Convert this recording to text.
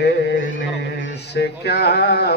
लेने से क्या।